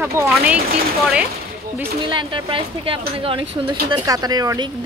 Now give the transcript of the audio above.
অনেক দিন পরে বিসমিল্লাহ এন্টারপ্রাইজ থেকে আপনাদেরকে অনেক সুন্দর সুন্দর কাতানের অনেক।